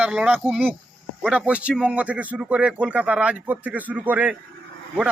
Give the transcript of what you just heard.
লড়াকু মুখ গোটা পশ্চিমবঙ্গ থেকে শুরু করে কলকাতা রাজপথ থেকে শুরু করে গোটা।